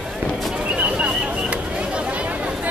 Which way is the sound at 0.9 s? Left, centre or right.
Right.